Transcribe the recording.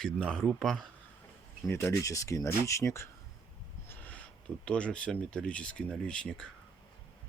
Вхідна група, металлический наличник. Тут тоже все металлический наличник.